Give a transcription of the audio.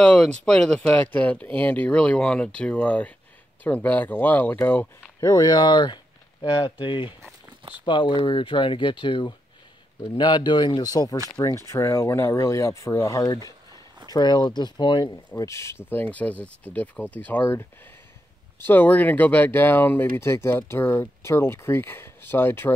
So, in spite of the fact that Andy really wanted to turn back a while ago, here we are at the spot where we were trying to get to. We're not doing the Sulphur Springs Trail. We're not really up for a hard trail at this point, which the thing says it's the difficulty's hard. So we're going to go back down, maybe take that Turtle Creek side trail.